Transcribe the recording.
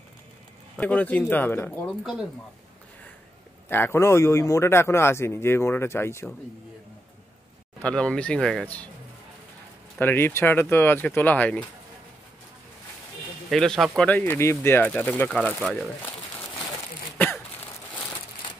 কোনো চিন্তা হবে না। গরমকালের মাল। এখনো ওই মোটাটা এখনো আসেনি, যে মোটাটা চাইছো। তাহলে আমার মিসিং হয়ে গেছে। তাহলে রিপ ছাড়াটা তো আজকে তোলা হয়নি। এগুলো সব কটাই রিপ দেওয়া আছে, এতগুলো কালার পাওয়া যাবে।